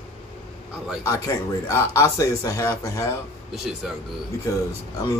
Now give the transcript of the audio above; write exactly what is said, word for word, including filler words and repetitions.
I like it. I can't rate it. I, I say it's a half and half. This shit sound good. Because, I mean,